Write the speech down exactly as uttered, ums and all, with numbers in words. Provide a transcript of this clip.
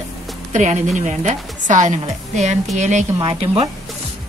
ഇത്രയാണ് ഇതിന് വേണ്ട സാധനങ്ങൾ. ഇത് ഞാൻ തീയിലേക്ക് മാറ്റുമ്പോൾ.